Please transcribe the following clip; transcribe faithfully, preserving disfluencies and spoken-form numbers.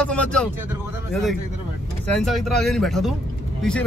समझ जाओ। ये देख, शहंशाह की तरह आगे नहीं बैठा तू, पीछे।